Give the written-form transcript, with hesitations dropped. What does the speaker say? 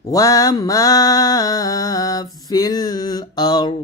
ওয়া মা ফিল আরদ।